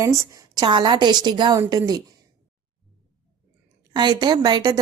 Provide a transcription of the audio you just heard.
Friends, చాలా టేస్టీగా ఉంటుంది. అయితే బయట.